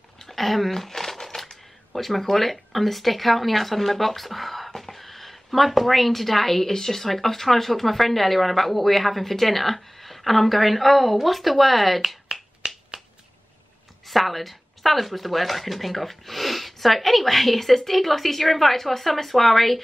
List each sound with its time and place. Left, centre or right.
0.2 s crushing: centre
1.9 s speech: centre
12.3 s finger snapping: centre
14.0 s speech: centre